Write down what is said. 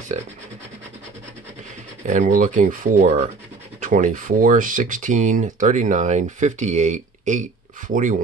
And we're looking for 24, 16, 39, 58, 8, 41.